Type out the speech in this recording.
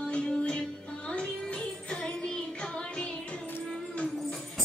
ഗുരുവായൂരപ്പാ നിന്നെ കണി കാണേണം.